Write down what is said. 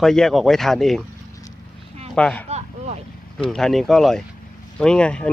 ค่อยแยกออกไว้ทานเอง ไป ก็อร่อย ทานเองก็อร่อยนี่ไง